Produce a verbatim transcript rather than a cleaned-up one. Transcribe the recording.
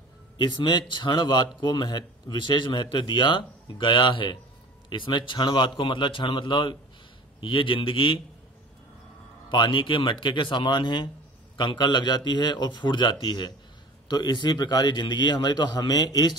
इसमें क्षणवाद को महत्व, विशेष महत्व दिया गया है। इसमें क्षणवाद को मतलब क्षण मतलब ये जिंदगी पानी के मटके के समान है, कंकड़ लग जाती है और फूट जाती है। तो इसी प्रकार ये जिंदगी है हमारी। तो हमें इस।